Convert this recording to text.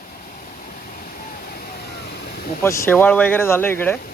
खूपच शेवाळ वगैरे झालं इकडे.